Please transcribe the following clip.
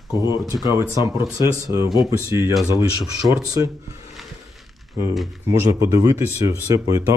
Кого цікавить сам процес, в описі я залишив шорти. Можна подивитися все поетапно.